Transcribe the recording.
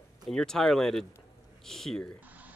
And your tire landed here.